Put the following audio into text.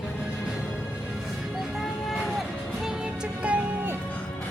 생일 축하해.